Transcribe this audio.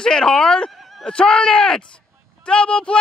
Hit hard. Turn it! Double play!